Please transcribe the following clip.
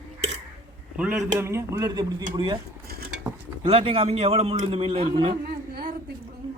முள் எடுத்து காமிங்க. முள் எடுத்து எப்படி தூக்கி போடுவீங்க? எல்லாத்தையும் காமிங்க, எவ்வளோ முள் இந்த மீனில் இருக்குன்னு. நேரத்துக்கு.